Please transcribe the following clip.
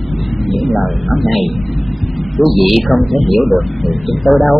Những lời nói này quý vị không thể hiểu được từ chúng tôi đâu.